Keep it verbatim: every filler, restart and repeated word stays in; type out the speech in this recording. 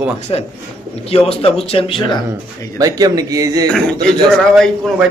দেখছেন কি অবস্থা, বুঝছেন বিষয়টা? এই যে ভাই কেমনি কি এই যে কবুতর এই জোড়াটা ভাই কোনো ভাই।